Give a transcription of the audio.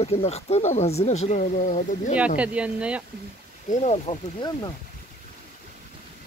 كنا خطينا ما هزيناش هذا ديالنا. ياك ديالنا يا. كاينه الفلطه ديالنا.